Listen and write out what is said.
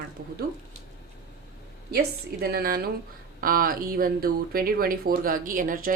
ಮಾಡಬಹುದು. ಎಸ್, ಇದನ್ನು ನಾನು ಈ ಒಂದು 2024ಗಾಗಿ.